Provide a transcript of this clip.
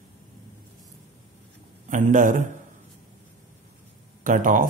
Under cut off.